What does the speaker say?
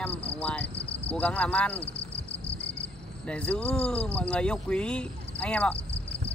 Em ở ngoài cố gắng làm ăn để giữ mọi người yêu quý anh em ạ.